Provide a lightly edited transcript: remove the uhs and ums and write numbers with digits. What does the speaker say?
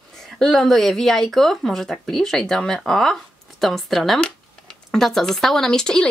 Ląduje w jajku. Może tak bliżej damy, o, w tą stronę. To co, zostało nam jeszcze ile?